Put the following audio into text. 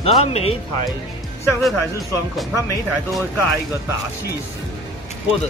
然后它每一台，像这台是双孔，它每一台都会盖一个打气石，或者。